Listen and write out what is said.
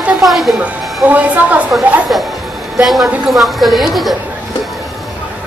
පරිදිම ඔහු එය සකස් කොට ඇත. දැන් අපි කුමක් කළ යුතුද?